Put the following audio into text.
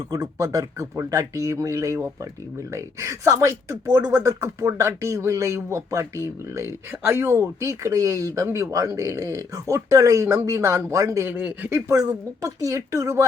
கொடுப்பதற்கு பொண்டாட்டியும் இல்லை, ஒப்பாட்டியும் இல்லை. சமைத்து போடுவதற்கு பொண்டாட்டியும் இல்லை, ஒப்பாட்டியும் இல்லை. ஐயோ, டீ கடையை நம்பி வாழ்ந்தேனே, ஹோட்டலை நம்பி நான் வாழ்ந்தேனே. இப்பொழுது 38 ரூபாய்.